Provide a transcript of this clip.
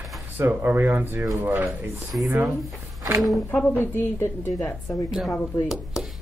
So are we on to 8C now? C, and probably D didn't do that, so we could No. probably.